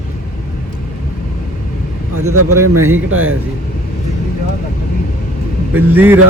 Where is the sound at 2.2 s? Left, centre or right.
Right.